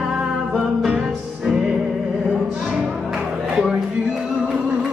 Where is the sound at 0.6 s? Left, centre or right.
Centre.